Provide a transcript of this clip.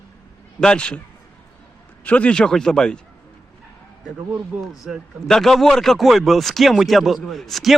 Дальше. Что ты еще хочешь добавить? Договор был за Договор какой был? С кем у тебя Ты был? Разговариваешь? С кем?